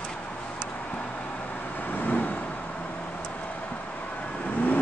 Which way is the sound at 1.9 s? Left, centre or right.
Left.